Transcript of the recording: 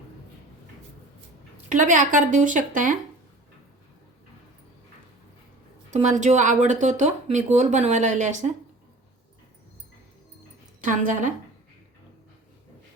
कुठला बी आकार देऊ शकताय, तुम्हाला जो आवडतो तो. मी गोल बनवायला लागले असं. छान झाला.